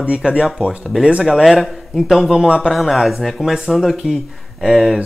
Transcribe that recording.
Dica de aposta, beleza, galera? Então vamos lá para a análise, né? Começando aqui.